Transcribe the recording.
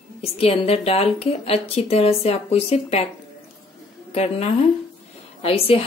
इसके अंदर डाल के अच्छी तरह से आपको इसे पैक करना है और इसे।